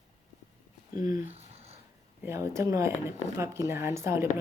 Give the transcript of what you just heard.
ດຽວຈັກໜ່ອย อันนี้ปุบปับกินอาหารเช้าเรียบร้อย